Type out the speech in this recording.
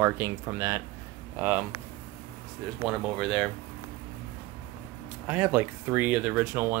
Marking from that. So there's one of them over there. I have like three of the original ones.